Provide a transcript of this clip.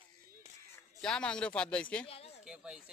क्या मांग रहे हो फहद भाई इसके? इसके पैसे।